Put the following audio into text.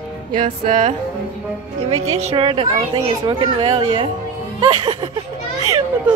Yes, sir. You're making sure that our thing is working well, yeah?